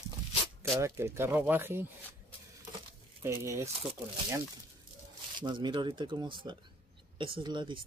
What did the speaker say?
Cada que el carro baje, pegue esto con la llanta. Más mira ahorita cómo está. Esa es la distancia.